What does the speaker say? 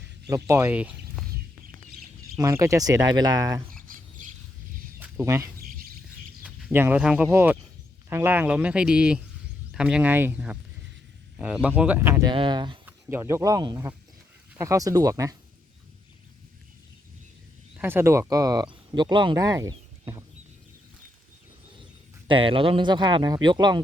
เราปล่อย มันก็จะเสียดายเวลา ถูกไหม อย่างเราทำข้าวโพดข้างล่างเราไม่ค่อยดี ทำยังไงนะครับ บางคนก็อาจจะหยอดยกล่องนะครับ ถ้าเขาสะดวกนะ ถ้าสะดวกก็ยกล่องได้นะครับ แต่เราต้องนึกสภาพนะครับ ยกล่อง